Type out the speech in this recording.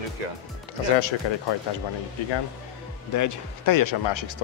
Kell. Az első kerékhajtásban igen, de egy teljesen másik.